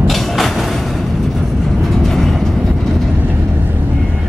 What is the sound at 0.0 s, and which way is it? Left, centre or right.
Train, centre.